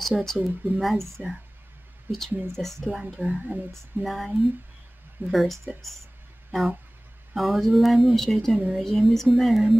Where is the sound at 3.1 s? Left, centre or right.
Right.